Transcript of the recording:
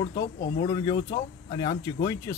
तो मोडून घेवचो आनी आमची गोंयची.